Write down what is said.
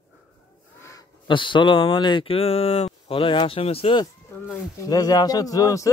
Assalomu alaykum. Xola, yaxshimisiz? Siz yaxshi, tuzukmisiz?